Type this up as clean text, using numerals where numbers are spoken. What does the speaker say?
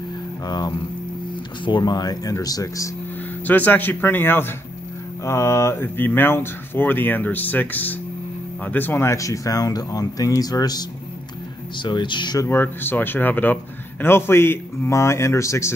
for my Ender 6. So it's actually printing out the mount for the Ender 6. This one I actually found on Thingiverse, so it should work. So I should have it up, and hopefully my Ender 6